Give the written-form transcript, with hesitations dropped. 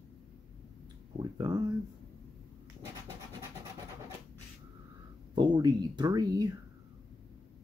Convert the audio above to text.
45. 43.